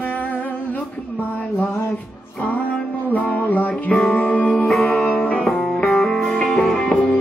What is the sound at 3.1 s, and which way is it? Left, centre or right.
Music, left.